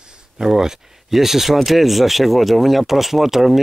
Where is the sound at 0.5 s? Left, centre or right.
Centre.